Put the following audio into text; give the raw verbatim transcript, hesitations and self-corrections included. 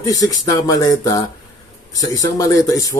forty-six na maleta, sa isang maleta is